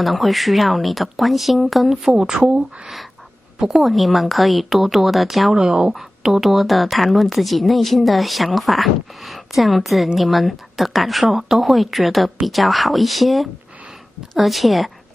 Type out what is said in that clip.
能会需要你的关心跟付出。不过你们可以多多的交流，多多的谈论自己内心的想法，这样子你们的感受都会觉得比较好一些，而且。